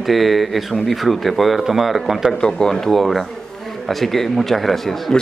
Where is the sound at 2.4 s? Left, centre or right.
Centre.